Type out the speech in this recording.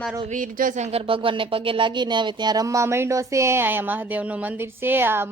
મારો વીર જો શંકર ભગવાનને પગે લાગીને હવે ત્યાં રમવા માંડ્યો છે. અહીંયા મહાદેવનું મંદિર છે. આ.